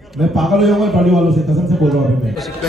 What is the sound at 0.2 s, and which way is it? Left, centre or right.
A man's voice, centre.